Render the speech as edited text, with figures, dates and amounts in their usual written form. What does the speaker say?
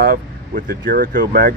With the Jericho Mag.